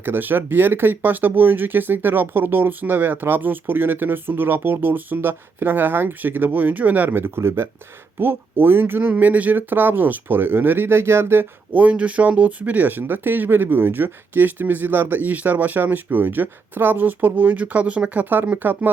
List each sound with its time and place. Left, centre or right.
0.0 s speech: right